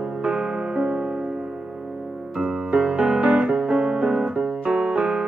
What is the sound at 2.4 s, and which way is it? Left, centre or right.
Music, centre.